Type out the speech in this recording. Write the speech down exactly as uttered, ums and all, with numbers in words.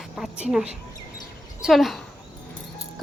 পাচ্ছি না, চলো।